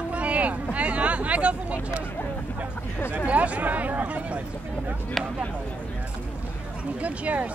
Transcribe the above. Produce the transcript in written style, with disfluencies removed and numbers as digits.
Hey, I go for new chairs. That's right. Need good chairs.